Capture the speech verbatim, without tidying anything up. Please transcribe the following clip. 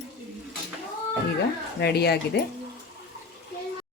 ಈಗ ರೆಡಿಯಾಗಿದೆ.